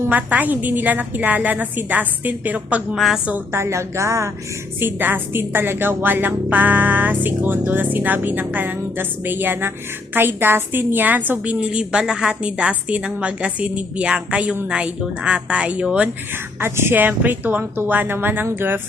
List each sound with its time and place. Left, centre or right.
0.1 s speech: centre
2.9 s a woman's voice: centre
3.5 s a woman's voice: right
4.8 s a woman's voice: right
16.6 s speech: right